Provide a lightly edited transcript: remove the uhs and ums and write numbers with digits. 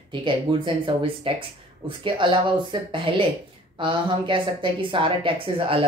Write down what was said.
ठीक है, goods and service tax. उसके अलावा उससे पहले हम कह सकते हैं कि सारे टैक्सेस अलग।